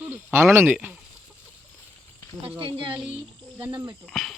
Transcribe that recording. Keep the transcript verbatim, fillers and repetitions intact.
ఆన్లోనే ఉంది. ఫస్ట్ ఏం చేయాలి? గంధం పెట్టు.